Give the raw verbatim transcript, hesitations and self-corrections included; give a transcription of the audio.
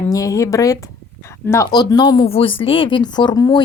Гібрид. На одному вузлі він формує.